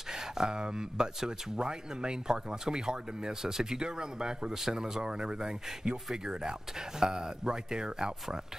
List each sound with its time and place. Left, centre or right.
0.1 s speech: right